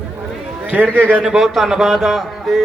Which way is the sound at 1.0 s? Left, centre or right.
Right.